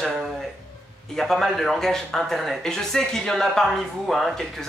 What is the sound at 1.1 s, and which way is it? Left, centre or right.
Speech, centre.